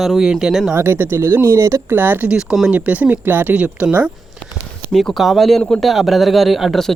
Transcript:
ఏంటి అనేది నాకైతే తెలియదు. నేనైతే క్లారిటీ తీసుకోమని చెప్పేసి మీకు క్లారిటీగా చెప్తున్నా. మీకు కావాలి అనుకుంటే ఆ బ్రదర్ గారి అడ్రస్.